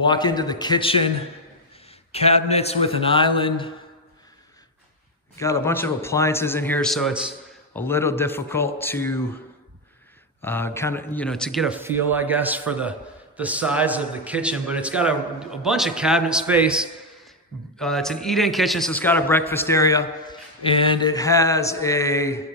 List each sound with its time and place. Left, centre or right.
0.0 s a man's voice: centre
2.1 s a man's voice: centre
5.4 s a man's voice: centre
10.4 s a man's voice: centre